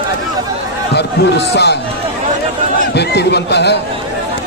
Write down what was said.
भरपूर उत्साह देखते ही बनता है।